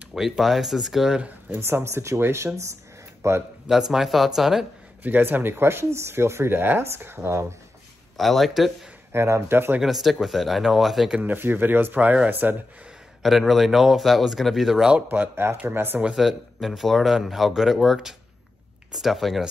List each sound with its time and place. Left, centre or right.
0.1 s speech: centre
1.6 s speech: right
3.9 s speech: centre
5.0 s speech: right
8.2 s speech: centre
9.1 s speech: right
9.8 s speech: centre
11.1 s speech: centre
11.3 s speech: right
13.2 s speech: centre
15.0 s speech: right
16.2 s speech: centre